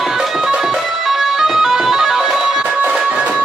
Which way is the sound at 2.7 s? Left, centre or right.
Right.